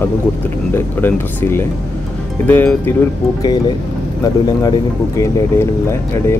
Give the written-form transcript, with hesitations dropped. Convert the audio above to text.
അതും കൊടുത്തിട്ടുണ്ട് ഇവിടെ ഇൻട്രസ്റ്റില്ലേ. ഇത് തിരൂർ പൂക്കയിൽ നടുവിലങ്ങാടിനും പൂക്കയിന്റെ ഇടയിലുള്ള.